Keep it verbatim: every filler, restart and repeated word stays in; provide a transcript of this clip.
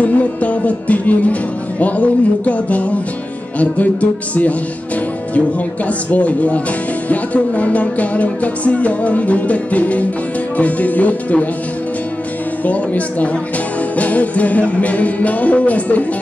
Kun me tavattiin, oli mukavaa, arvoituksia Juhon kasvoilla. Ja kun Annan kadun kaksioon muutettiin, tehtiin juttuja kolmistaan. Ja myöhemmin ohuesti.